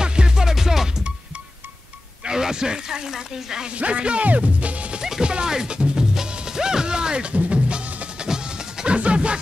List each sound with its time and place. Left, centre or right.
0.0 s music: centre
2.2 s speech: centre
3.7 s speech: right
5.0 s music: centre
8.3 s a sound: centre
8.9 s music: right